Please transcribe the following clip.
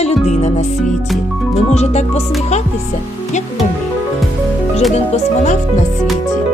Людина на світі не може так посміхатися, як вони. Жоден космонавт на світі.